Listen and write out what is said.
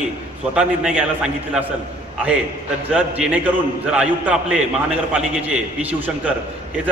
स्वतः निर्णय घ्यायला सांगितलेला असेल आहे, तर जर जेणेकरून जर आयुक्त आपले महानगरपालिकेचे पी शिवशंकर हे जर